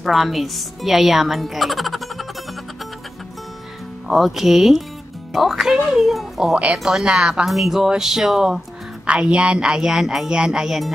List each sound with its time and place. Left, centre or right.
0.0 s speech: centre
4.1 s speech: centre
5.3 s music: centre
6.6 s a woman's voice: centre